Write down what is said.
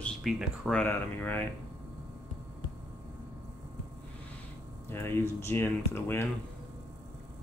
Just beating the crud out of me, right? And I used Jin for the win.